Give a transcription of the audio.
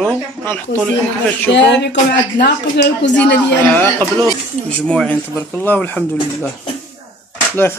غنحطوا لكم كيفاش تشوفوا. بكم عندنا قبل الكوزينة ديالنا. قبلوا مجموعين تبارك الله والحمد لله. الله.